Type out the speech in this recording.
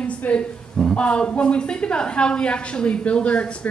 That when we think about how we actually build our experience.